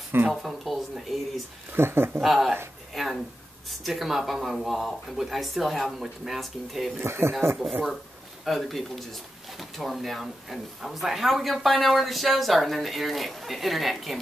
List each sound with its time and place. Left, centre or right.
0.3 s speech: centre
1.7 s speech: right
2.1 s speech: centre
2.9 s a sound: centre
3.8 s speech: centre
7.0 s speech: right
8.5 s speech: centre